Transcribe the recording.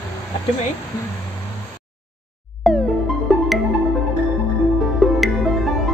Adem eh.